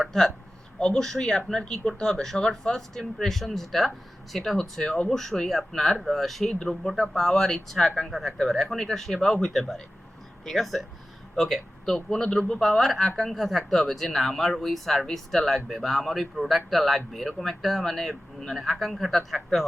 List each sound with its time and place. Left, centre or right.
0.0 s speech: centre
0.8 s speech: centre
11.9 s speech: centre